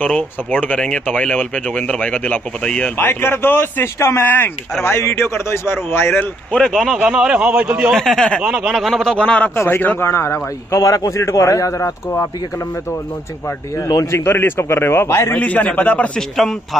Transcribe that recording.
करो, सपोर्ट करेंगे तबाही लेवल पे। जोगेंद्र भाई का दिल आपको पता ही है। भाई कर दो सिस्टम हैंग। अरे भाई वीडियो कर दो इस बार वायरल। अरे गाना गाना, अरे हाँ भाई जल्दी आओ, गाना गाना गाना बताओ, गाना आ रहा आपका भाई के साथ? गाना आ रहा भाई। कब आ रहा, कौन सी डेट को आ रहा है? आज रात को आप ही के क्लब में तो लॉन्चिंग पार्टी है। लॉन्चिंग तो रिलीज कब कर रहे हो आप? भाई रिलीज का नहीं पता, पर सिस्टम था।